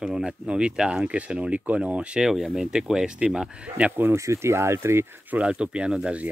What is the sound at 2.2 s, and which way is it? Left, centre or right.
Speech, centre.